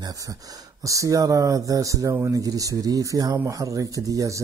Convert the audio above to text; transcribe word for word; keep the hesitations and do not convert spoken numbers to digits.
السيارة ذات لون gris souris، فيها محرك ديازل.